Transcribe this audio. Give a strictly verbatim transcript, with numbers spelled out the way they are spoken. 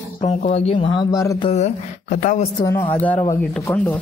ಪ್ರಮುಖವಾಗಿ ಮಹಾಭಾರತದ ಕಥಾವಸ್ತುವನ್ನು ಆಧಾರವಾಗಿಟ್ಟುಕೊಂಡು.